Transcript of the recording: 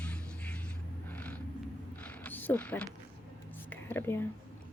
Super. Skarbie.